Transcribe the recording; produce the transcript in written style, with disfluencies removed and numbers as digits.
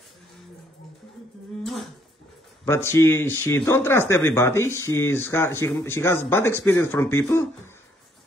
But she don't trust everybody. She has bad experience from people.